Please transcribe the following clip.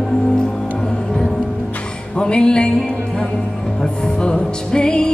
Och min längtan har fört mig.